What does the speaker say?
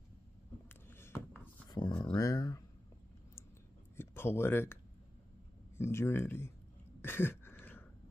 For a rare, a Poetic Ingenuity.